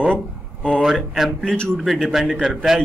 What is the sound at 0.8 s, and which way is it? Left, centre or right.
Speech, centre.